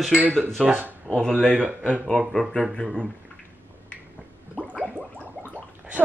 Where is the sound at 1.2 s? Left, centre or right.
Centre.